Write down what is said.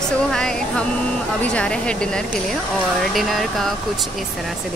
सो हाय, हम अभी जा रहे हैं डिनर के लिए और डिनर का कुछ इस तरह से।